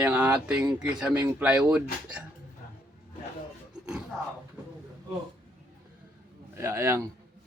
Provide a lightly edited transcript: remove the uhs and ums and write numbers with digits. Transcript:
Yung ating kisaming plywood. Ayan.